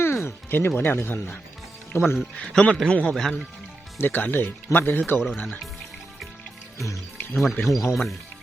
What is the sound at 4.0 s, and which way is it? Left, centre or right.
Speech, left.